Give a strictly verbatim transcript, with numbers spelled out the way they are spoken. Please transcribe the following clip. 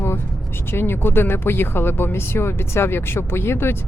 Ще нікуди не поїхали, бо місьє обіцяв, якщо поїдуть,